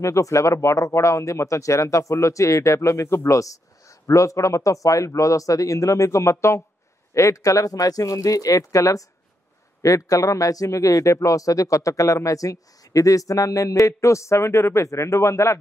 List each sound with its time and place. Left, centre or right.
0.0 s speech: left